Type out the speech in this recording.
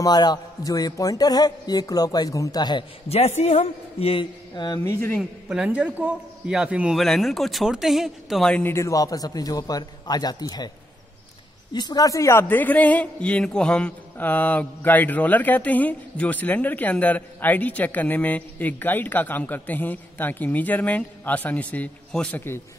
हमारा जो ये पॉइंटर है ये क्लॉकवाइज घूमता है। जैसे ही हम ये मेजरिंग प्लंजर को या फिर मूवेबल एनुअल को छोड़ते हैं तो हमारी नीडल वापस अपनी जगह पर आ जाती है। इस प्रकार से ये आप देख रहे हैं, ये इनको हम गाइड रोलर कहते हैं, जो सिलेंडर के अंदर आईडी चेक करने में एक गाइड का काम करते हैं ताकि मेजरमेंट आसानी से हो सके।